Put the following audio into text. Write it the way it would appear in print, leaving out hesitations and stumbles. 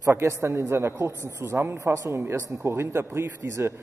Es war gestern in seiner kurzen Zusammenfassung im ersten Korintherbrief diese